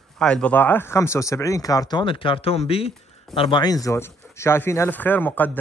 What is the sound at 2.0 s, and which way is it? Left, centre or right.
Speech, left.